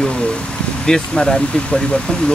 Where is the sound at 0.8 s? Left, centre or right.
Centre.